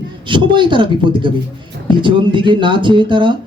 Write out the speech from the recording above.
সবাই তারা বিপদগামী। পিছন দিকে না চেয়ে তারা।